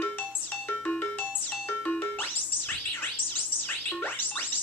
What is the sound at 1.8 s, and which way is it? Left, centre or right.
Music, left.